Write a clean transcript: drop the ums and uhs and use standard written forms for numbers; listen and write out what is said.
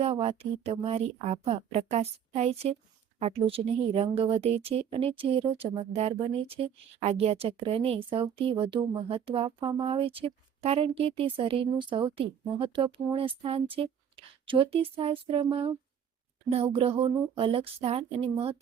લગાવવાથી તમારી આભા પ્રકાશ થાય છે. આટલું જ નહીં, રંગ વધે છે અને ચહેરો ચમકદાર બને છે. આજ્ઞાચક્રને સૌથી વધુ મહત્વ આપવામાં આવે છે, કારણ કે તે શરીરનું સૌથી મહત્વપૂર્ણ સ્થાન છે. જ્યોતિષશાસ્ત્રમાં નવગ્રહોનું અલગ સ્થાન અને મહત્વ.